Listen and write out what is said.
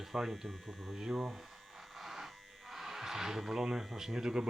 Fajnie tym powychodziło. Jestem zadowolony. Znaczy niedługo.